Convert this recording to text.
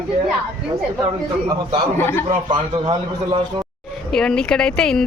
ఇవ్వండి ఇక్కడైతే.